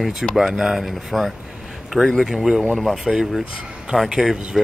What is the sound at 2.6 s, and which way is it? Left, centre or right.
Speech, centre.